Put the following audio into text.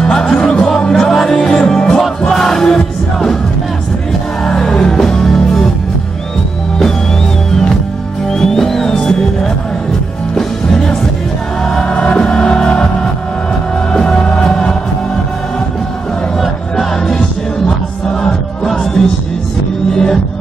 А кругом говорили, вот парню везет, не стреляй. Не стреляй, не стреляй. Кладбище массово, кладбище синее.